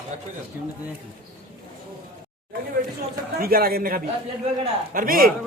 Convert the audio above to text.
দিগার আগে এমনি খাবি পারবি?